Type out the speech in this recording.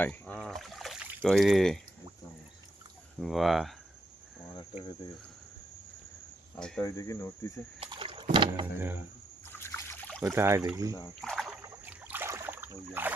কই রে? বাহ, আমার একটা পেতে গেছে, আরেকটা ওই দেখি নড়তিছে। কোথায় দেখি? ওই।